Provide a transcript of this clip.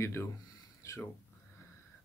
You do. So.